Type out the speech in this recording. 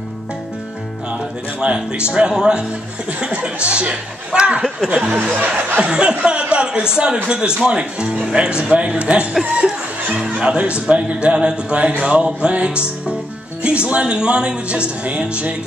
They didn't laugh. They scrabble around. Shit. Ah! I thought it sounded good this morning. There's a banker down. Now there's a banker down at the bank of all banks. He's lending money with just a handshake.